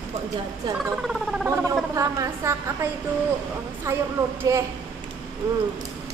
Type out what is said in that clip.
Kok jajal toh? Mau nyoba masak apa itu, sayur lodeh.